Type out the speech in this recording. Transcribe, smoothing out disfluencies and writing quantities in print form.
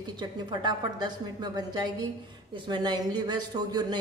की चटनी फटाफट 10 मिनट में बन जाएगी। इसमें ना इमली वेस्ट होगी और न।